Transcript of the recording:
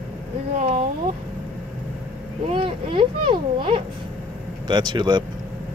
No. Where is my lip? That's your lip.